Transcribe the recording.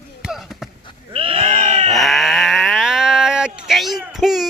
아, 게임풍.